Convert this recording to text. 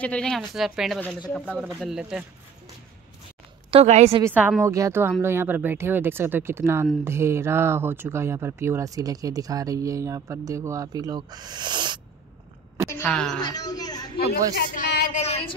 तो हम लोग पेंट बदल लेते, कपड़ा वपड़ा बदल लेते हैं। तो गाइस अभी शाम हो गया, तो हम लोग यहाँ पर बैठे हुए देख सकते हो कितना अंधेरा हो चुका है। यहाँ पर प्योर रस्सी लेके दिखा रही है, यहाँ पर देखो आप ही लोग। हाँ।